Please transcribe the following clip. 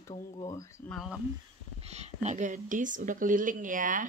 Tunggu semalam. Nak gadis udah keliling ya.